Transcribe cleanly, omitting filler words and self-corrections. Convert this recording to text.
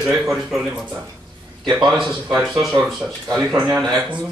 Ζωή χωρίς προβλήματα. Και πάλι σας ευχαριστώ σε όλους σας. Καλή χρονιά να έχουμε.